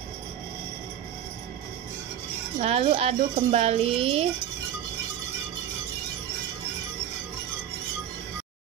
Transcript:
Lalu aduk kembali.